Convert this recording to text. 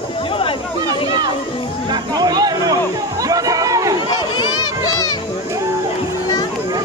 Joga muito!